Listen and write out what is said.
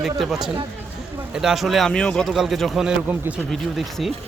দেখতে পাচ্ছেন, এটা আসলে আমিও গতকালকে যখন এরকম কিছু ভিডিও দেখছি।